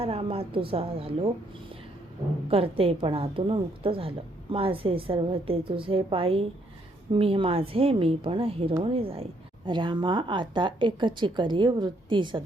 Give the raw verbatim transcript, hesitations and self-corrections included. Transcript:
रामा तुझा झालो, कर्तेपणातून मुक्त झालो. माझे सर्व ते तुझे पायी, मी माझे मीपण हिरोनी जाई. रामा आता एकची करी वृत्ती सदा.